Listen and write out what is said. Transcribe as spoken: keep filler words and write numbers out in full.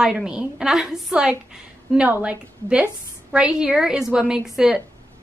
To me. And I was like, no, like this right here is what makes it.